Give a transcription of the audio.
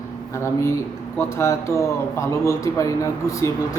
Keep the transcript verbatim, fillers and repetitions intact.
আর আমি কথা তো ভালো বলতে পারি না, গুছিয়ে বলতে।